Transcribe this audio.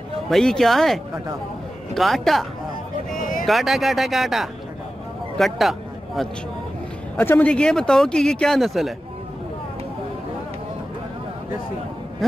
भाई ये क्या है? काटा। काटा काटा काटा काटा कट्टा। अच्छा अच्छा, मुझे ये बताओ कि ये क्या नस्ल है? देसी।